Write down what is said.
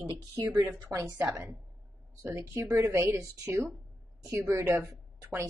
The cube root of 27. So the cube root of 8 is 2. Cube root of 27.